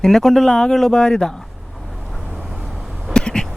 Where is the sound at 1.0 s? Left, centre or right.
Centre.